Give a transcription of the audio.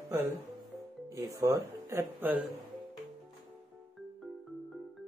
Apple, A for apple.